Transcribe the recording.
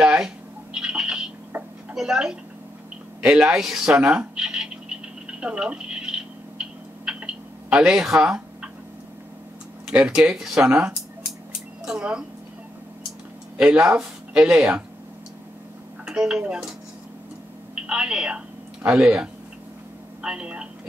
Elay. Elay. Elayh sana. Tamam. Aleyha. Erkek sana. Tamam. Elav, Eleya. Eleya. Alea. Aleya. Alea.